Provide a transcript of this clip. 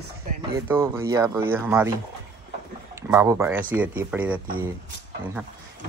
ये तो भैया ये हमारी बाबू ऐसी रहती है, पड़ी रहती है, है ना।